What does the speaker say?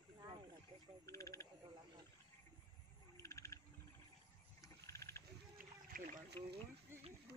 ନାଇଁ।